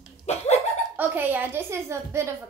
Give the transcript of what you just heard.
Okay, yeah, this is a bit of a